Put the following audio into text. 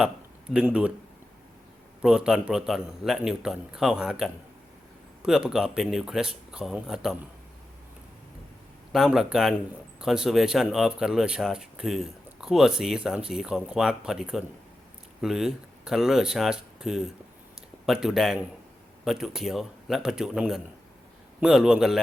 รับดึงดูด โปรตอนโปรตอนและนิวตรอนเข้าหากัน เพื่อประกอบเป็นนิวเคลียสของอะตอม ตามหลักการ conservation of color charge คือขั้วสีสามสีของควาร์ก particle หรือ color charge คือ ประจุแดง ประจุเขียว และประจุน้ำเงิน เมื่อรวมกันแล้ว